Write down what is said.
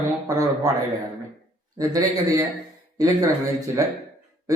பரபரப்பாக அடையலை யாருமே. இந்த திரைக்கதையை இழுக்கிற முயற்சியில்.